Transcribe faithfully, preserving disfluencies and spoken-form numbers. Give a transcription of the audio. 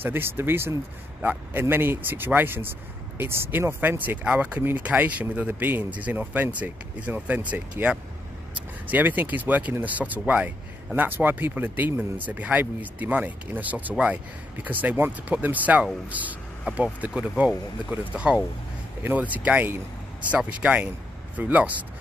So this is the reason that in many situations it's inauthentic. Our communication with other beings is inauthentic, is inauthentic, yeah. See, everything is working in a subtle way, and that's why people are demons. Their behavior is demonic in a subtle way, because they want to put themselves above the good of all and the good of the whole in order to gain selfish gain through lust.